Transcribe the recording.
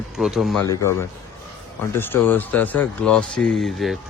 প্রথম মালিক হবেন। অনটেস্ট অবস্থা আছে, গ্লসি রেড।